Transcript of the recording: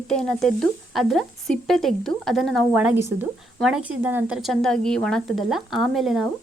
ತೆಗೆದು ಅದರ ಸಿಪ್ಪೆ ತೆಗೆದು ಅದನ್ನು ನಾವು ಒಣಗಿಸೋದು. ಒಣಗಿಸಿದ ನಂತರ ಚೆಂದಾಗಿ ಒಣಗ್ತದಲ್ಲ, ಆಮೇಲೆ ನಾವು.